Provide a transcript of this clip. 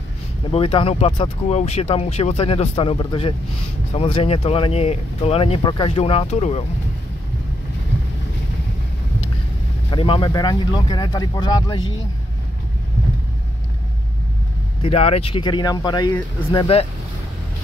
Nebo vytáhnu placatku a už je tam, už je odsaď nedostanu, protože samozřejmě tohle není pro každou náturu, jo. Tady máme beranidlo, které tady pořád leží. Ty dárečky, které nám padají z nebe.